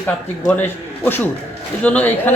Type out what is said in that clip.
কার্তিক, গণেশ, অসুর। এই জন্য এইখানে।